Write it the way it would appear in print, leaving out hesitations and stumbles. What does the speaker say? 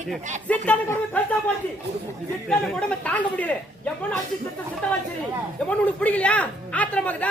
சித்தான குடும்பம் பெருசா போச்சு. சித்தான குடும்பம் தாங்க முடியல. என் பொண்ணு அடிச்சு சித்தவா சரி. என் பொண்ணு உனக்கு பிடிக்கலையா? ஆத்திரமாக்குதா?